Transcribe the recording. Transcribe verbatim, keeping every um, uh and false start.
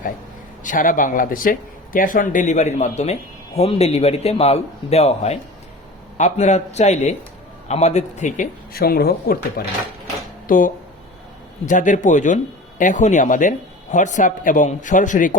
সারা বাংলাদেশে cash on ডেলিভারির মাধ্যমে হোম ডেলিভারিতে মাল দেওয়া হয়। আপনারা চাইলে আমাদের থেকে সংগ্রহ করতে পারেন। তো যাদের প্রয়োজন, এখনই আমাদের হোয়াটসঅ্যাপ এবং সরাসরি।